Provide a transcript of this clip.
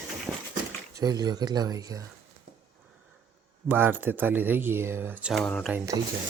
જોઈ લ્યો કેટલા વાગ્યા, 12:43 થઈ ગઈ. હવે જવાનો ટાઈમ થઈ જાય.